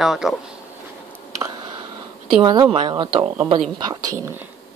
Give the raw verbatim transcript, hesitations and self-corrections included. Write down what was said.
我度，電話都唔喺我度，咁我點拍片？